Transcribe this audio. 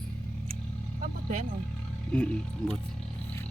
Pambot ba yan, oh? Ambot.